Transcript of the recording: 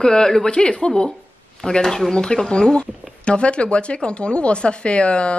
Le boîtier il est trop beau. Regardez, je vais vous montrer quand on l'ouvre. En fait le boîtier quand on l'ouvre ça fait